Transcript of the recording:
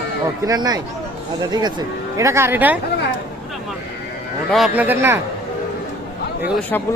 ও, কিনার নাই? আচ্ছা, ঠিক আছে। এটা কার? এটা ওটাও আপনাদের না? এগুলো সবগুলো।